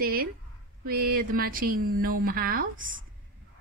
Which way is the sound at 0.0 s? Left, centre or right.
Right.